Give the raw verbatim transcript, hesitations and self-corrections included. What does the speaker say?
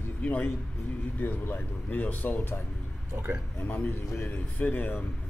You know, he, he, he deals with like the neo soul type music. Okay. And my music really didn't fit him.